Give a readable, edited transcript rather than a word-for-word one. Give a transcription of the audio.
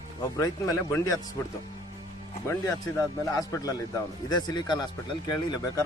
ಒಬ್ಬ ರೈತ ಮೇಲೆ ಬಂಡಿ ಹತ್ತಿಸ್ಬಿಡ್ತು. ಬಂಡಿ ಹಚ್ಚಿದಾದ್ಮೇಲೆ ಹಾಸ್ಪಿಟ್ಲಲ್ಲಿ ಇದ್ದ ಅವನು. ಇದೇ ಸಿಲಿಕಾನ್ ಹಾಸ್ಪಿಟ್ಲಲ್ಲಿ ಕೇಳಿ, ಇಲ್ಲಿ ಬೇಕಾದ್ರೆ.